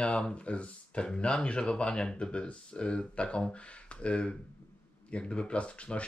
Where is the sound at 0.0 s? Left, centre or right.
Left.